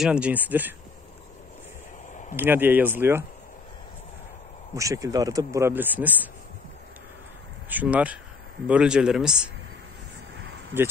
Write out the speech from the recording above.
Gina cinsidir. Gina diye yazılıyor. Bu şekilde aratıp bulabilirsiniz. Şunlar börülcelerimiz.